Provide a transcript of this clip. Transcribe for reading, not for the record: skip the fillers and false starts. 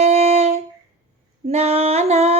నానా.